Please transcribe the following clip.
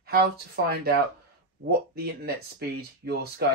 How to find out what the internet speed your Sky